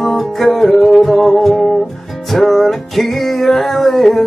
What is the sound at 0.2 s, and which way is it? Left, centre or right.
Music, centre.